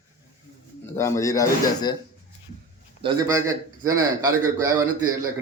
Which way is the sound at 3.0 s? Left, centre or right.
Centre.